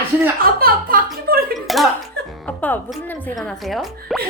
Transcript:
신이야. 아빠 바퀴벌레. 야! 아빠 무슨 냄새가 나세요?